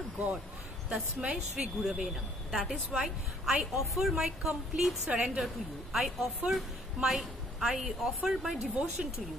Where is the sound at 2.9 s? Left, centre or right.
Centre.